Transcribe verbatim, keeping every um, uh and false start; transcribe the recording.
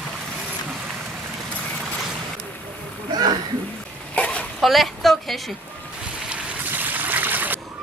好嘞，倒开水。